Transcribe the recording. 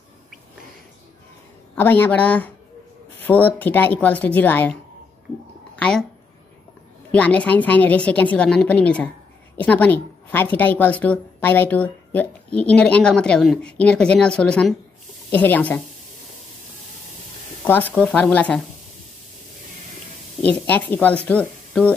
अब यहाँबाट 4 theta equals to 0 आयो। यो हामीले sine sine ratio cancel गर्न पनि मिल्छ। यसमा पनि 5 theta equals to pi by 2। यो यिनीहरू एङ्गल मात्रै हुन्, यिनीहरूको जेनरल सोलुसन यसरी आउँछ। कसको फर्मुला छ is x equals to 2।